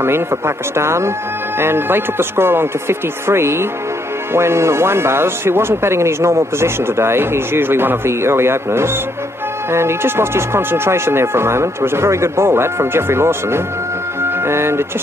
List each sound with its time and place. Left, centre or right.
0.7 s speech: right
14.2 s music: right